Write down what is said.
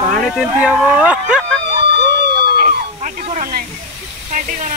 ପାଣି ତିନ୍ତି ହବ। ପାଟି କର ନାହିଁ, ପାଟି କର।